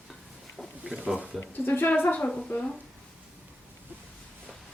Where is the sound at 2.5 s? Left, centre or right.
Left.